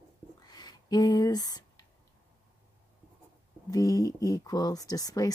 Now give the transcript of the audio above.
Is V equals displacement.